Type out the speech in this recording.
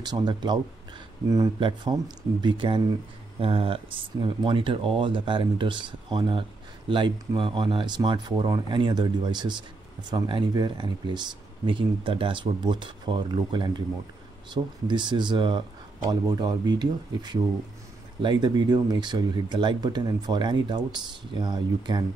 On the cloud platform, we can monitor all the parameters on a live on a smartphone, on any other devices, from anywhere, any place, making the dashboard both for local and remote. So this is all about our video. If you like the video, make sure you hit the like button, and for any doubts you can